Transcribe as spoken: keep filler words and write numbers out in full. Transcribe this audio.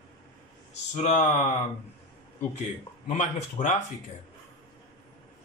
Será o quê? Uma máquina fotográfica?